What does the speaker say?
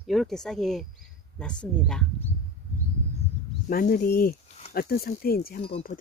이렇게 싹이 났습니다. 마늘이 어떤 상태인지 한번 보도록.